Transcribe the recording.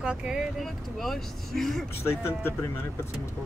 Qualquer. Uma que tu gostes. Gostei tanto da primeira que pode ser uma.